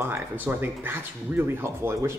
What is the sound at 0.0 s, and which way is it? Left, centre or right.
Speech, right.